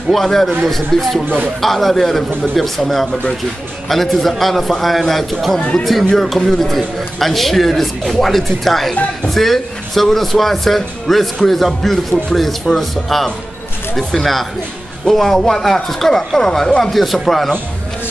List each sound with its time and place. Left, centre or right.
0.1 s a man's voice: centre
5.6 s speech: left
6.1 s a man's voice: centre
16.9 s a man's voice: centre